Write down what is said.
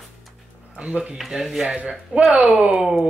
I'm looking you dead in the eyes right. Whoa!